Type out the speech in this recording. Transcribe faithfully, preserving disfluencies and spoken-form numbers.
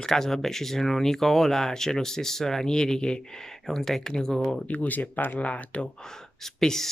Caso, vabbè, ci sono Nicola, c'è lo stesso Ranieri che è un tecnico di cui si è parlato spesso.